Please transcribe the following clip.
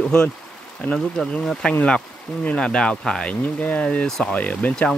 Hơn. Nó giúp cho chúng ta thanh lọc cũng như là đào thải những cái sỏi ở bên trong.